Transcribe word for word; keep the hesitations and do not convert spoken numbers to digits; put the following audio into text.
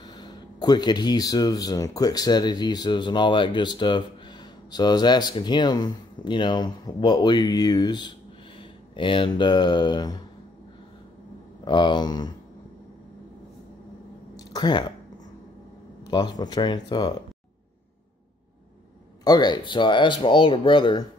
quick adhesives and quick set adhesives and all that good stuff. So I was asking him, you know, what we use, and, uh, um, crap, lost my train of thought. Okay, so I asked my older brother.